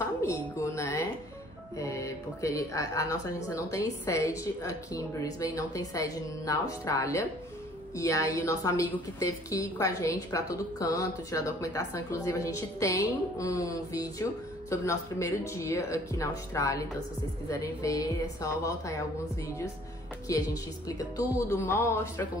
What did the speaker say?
Amigo, né? Porque a nossa agência não tem sede aqui em Brisbane, não tem sede na Austrália. E aí o nosso amigo que teve que ir com a gente pra todo canto, tirar documentação. Inclusive a gente tem um vídeo sobre o nosso primeiro dia aqui na Austrália. Então se vocês quiserem ver, é só voltar em alguns vídeos que a gente explica tudo, mostra como